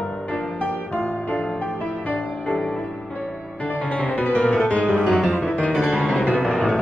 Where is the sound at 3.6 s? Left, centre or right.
Left.